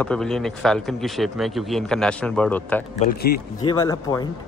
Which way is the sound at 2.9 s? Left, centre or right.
Left.